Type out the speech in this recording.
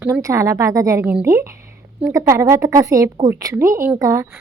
చాలా బాగా జరిగింది. ఇంకా తర్వాత కాసేపు కూర్చుని ఇంకా.